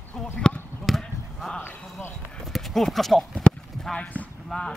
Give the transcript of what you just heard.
Go on, what you got? Good, cross go. Nice, good lad.